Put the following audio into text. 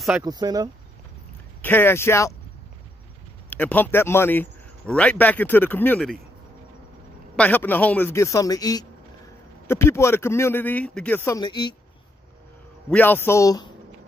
Cycle Center, cash out, and pump that money right back into the community by helping the homeless get something to eat, the people of the community to get something to eat. We also